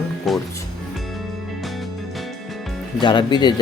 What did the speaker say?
Coach. যারা বিদেশ।